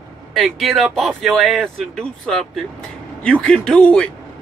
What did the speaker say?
And get up off your ass and do something. You can do it.